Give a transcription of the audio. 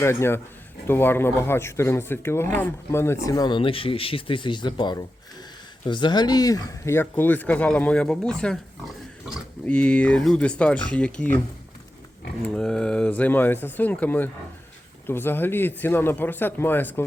Середня товарна вага 14 кг, у мене ціна на них 6 тисяч за пару. Взагалі, як колись сказала моя бабуся, і люди старші, які займаються свинками, то взагалі ціна на поросят має складати.